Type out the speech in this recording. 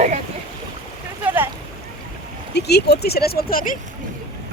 তুই কি করছিস সেটা বলতে আগে।